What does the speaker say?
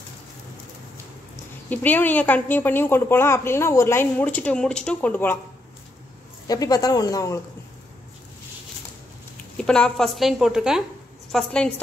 இப்படியே நீங்கள் கண்டினியூ பண்ணியும் கொண்டு போகலாம். அப்படி இல்லைன்னா ஒரு லைன் முடிச்சுட்டு முடிச்சுட்டும் கொண்டு போகலாம். எப்படி பார்த்தாலும் ஒன்று தான் உங்களுக்கு. இப்போ நான் ஃபஸ்ட் லைன் போட்டிருக்கேன். First line.